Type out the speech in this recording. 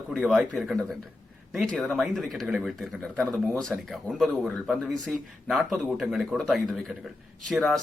கூடிய வாய்ப்பு இருக்கின்றது என்று. நேற்றைய தினம் 5 விக்கெட்டுகளை வீழ்த்தியிருக்கின்றார். தனது மூவர்ஸ் அணிக்காக 9 ஓவர்கள் பந்து வீசி 40 ஓட்டங்களை கொடுத்து 5 விக்கெட்டுகள். ஷிராஸ்.